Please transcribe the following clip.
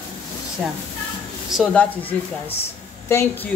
See am. So that is it, guys. Thank you.